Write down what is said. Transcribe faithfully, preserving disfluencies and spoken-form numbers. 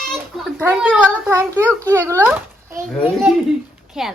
Thank you বলো, thank you. কি এগুলো? খেয়াল।